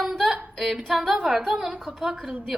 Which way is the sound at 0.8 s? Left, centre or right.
Centre.